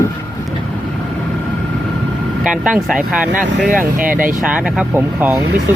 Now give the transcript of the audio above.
การตั้งสายพานหน้าเครื่อง Air d i Charge นะครับผมของ Mitsubishi.